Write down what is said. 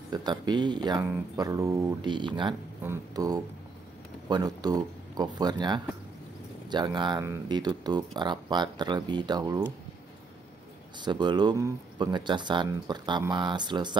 Tetapi yang perlu diingat untuk penutup covernya, jangan ditutup rapat terlebih dahulu sebelum pengecasan pertama selesai.